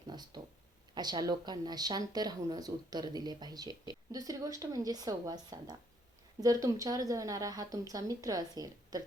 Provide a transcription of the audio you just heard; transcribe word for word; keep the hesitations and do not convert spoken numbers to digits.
नसतो. अशा लोकांना शांत राहूनच उत्तर दिले पाहिजे. दुसरी गोष्ट म्हणजे संवाद साधा. जर तुमच्यावर जळणारा हा तुमचा मित्र असेल तर.